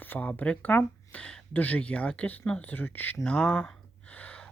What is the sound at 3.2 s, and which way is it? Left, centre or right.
Speech, centre.